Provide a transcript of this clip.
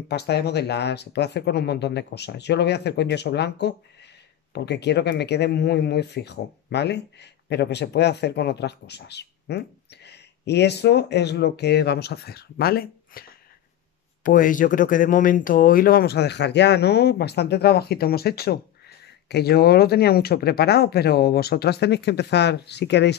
Pasta de modelar, se puede hacer con un montón de cosas. Yo lo voy a hacer con yeso blanco porque quiero que me quede muy, muy fijo, ¿vale? Pero que se puede hacer con otras cosas. Y eso es lo que vamos a hacer, ¿vale? Pues yo creo que de momento hoy lo vamos a dejar ya, ¿no? Bastante trabajito hemos hecho. Que yo lo tenía mucho preparado, pero vosotras tenéis que empezar, si queréis.